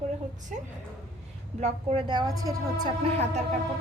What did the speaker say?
করে হচ্ছে ব্লক করে দেওয়া আছে। এটা হচ্ছে আপনার হাতার কাপড়।